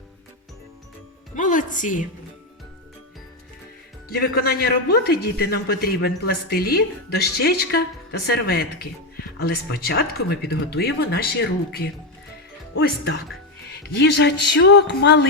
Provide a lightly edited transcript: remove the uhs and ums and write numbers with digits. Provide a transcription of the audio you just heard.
Молодці! Для виконання роботи, діти, нам потрібен пластилін, дощечка та серветки. Але спочатку ми підготуємо наші руки. Ось так. Їжачок малий.